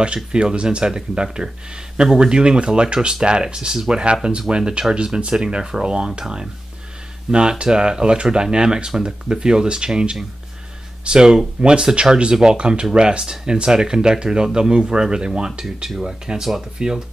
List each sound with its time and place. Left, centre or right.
0.0 s speech: right